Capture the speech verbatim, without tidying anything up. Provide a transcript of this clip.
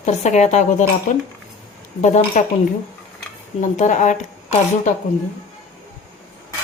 तर सगळ्यात अगोदर आपण बदाम टाकून घेऊ, नंतर आठ काजू टाकून घेऊ.